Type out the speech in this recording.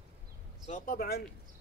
فطبعا.